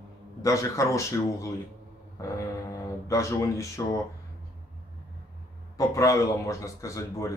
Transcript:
Даже хорошие углы. Даже он еще по правилам, можно сказать, борется.